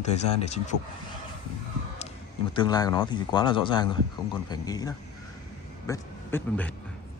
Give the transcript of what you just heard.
Thời gian để chinh phục. Nhưng mà tương lai của nó thì quá là rõ ràng rồi, không còn phải nghĩ nữa. Bết bết bên bệt.